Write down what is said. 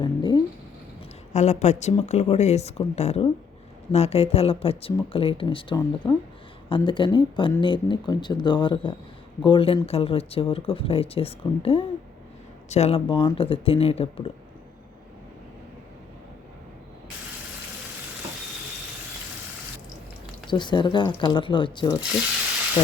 అండి. అలా పచ్చి ముక్కలు కూడా వేసుకుంటారు. నాకైతే అలా పచ్చి ముక్కలు వేయటం ఇష్టం ఉండదు. అందుకని పన్నీర్ని కొంచెం దోరగా గోల్డెన్ కలర్ వచ్చే వరకు ఫ్రై చేసుకుంటే చాలా బాగుంటుంది తినేటప్పుడు. చూసారుగా, ఆ కలర్లో వచ్చే వరకు.